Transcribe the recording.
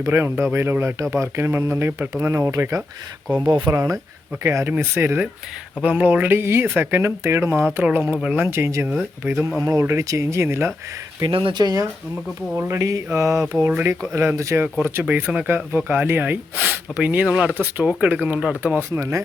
ഉണ്ട് അവൈലബിൾ ആയിട്ട്. അപ്പോൾ ആർക്കെങ്കിലും വേണമെന്നുണ്ടെങ്കിൽ പെട്ടെന്ന് തന്നെ ഓർഡർ ചെയ്യുക. കോംബോ ഓഫറാണ്. ഓക്കെ, ആരും മിസ് ചെയ്യരുത്. അപ്പോൾ നമ്മൾ ഓൾറെഡി ഈ സെക്കൻഡും തേർഡ് മാത്രമുള്ള നമ്മൾ വെള്ളം ചേഞ്ച് ചെയ്യുന്നത്. അപ്പോൾ ഇതും നമ്മൾ ഓൾറെഡി ചേഞ്ച് ചെയ്യുന്നില്ല. പിന്നെന്ന് വെച്ച് കഴിഞ്ഞാൽ നമുക്കിപ്പോൾ ഓൾറെഡി അല്ല എന്താ വെച്ചാൽ കുറച്ച് ബേസണൊക്കെ ഇപ്പോൾ കാലിയായി. അപ്പോൾ ഇനി നമ്മൾ അടുത്ത സ്റ്റോക്ക് എടുക്കുന്നുണ്ട് അടുത്ത മാസം തന്നെ.